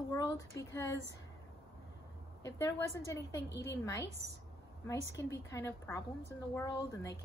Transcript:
World because if there wasn't anything eating mice, mice can be kind of problems in the world, and they